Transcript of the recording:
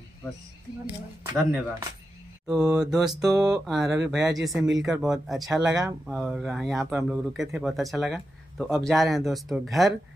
बस धन्यवाद। तो दोस्तों रवि भैया जी से मिलकर बहुत अच्छा लगा और यहाँ पर हम लोग रुके थे, बहुत अच्छा लगा। तो अब जा रहे हैं दोस्तों घर।